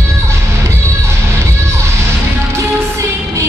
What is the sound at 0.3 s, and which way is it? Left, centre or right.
Music, right.